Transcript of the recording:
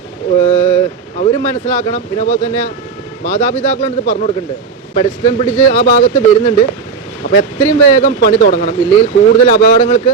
അവരും മനസ്സിലാക്കണം. പിന്നെ അതുപോലെ തന്നെ മാതാപിതാക്കളാണ് ഇത് പറഞ്ഞു കൊടുക്കുന്നുണ്ട്. പെഡസ്ട്രിയൻ ബ്രിഡ്ജ് ആ ഭാഗത്ത് വരുന്നുണ്ട്. അപ്പോൾ എത്രയും വേഗം പണി തുടങ്ങണം, ഇല്ലെങ്കിൽ കൂടുതൽ അപകടങ്ങൾക്ക്.